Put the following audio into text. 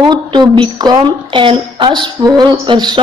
To become an useful person.